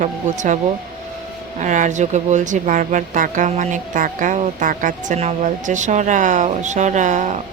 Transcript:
সব গুছাবো। আর আর্যকে বলছি বারবার তাকা, মানে তাকা, ও তাকাচ্ছে না, বলছে সরাও সরাও।